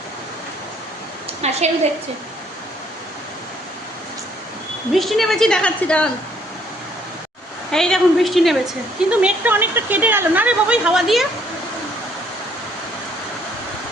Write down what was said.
আর সেও দেখছে। বৃষ্টি নেমেছি, দেখাচ্ছি, দাঁড়ান। এই দেখুন বৃষ্টি নেমেছে, কিন্তু মেঘটা অনেকটা কেটে গেল না রে বাবাই হাওয়া দিয়ে।